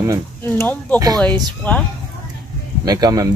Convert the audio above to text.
Menm? Non, m poko wè espwa. Men kanmenm.